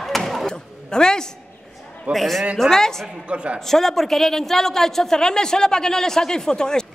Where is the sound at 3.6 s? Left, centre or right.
Centre.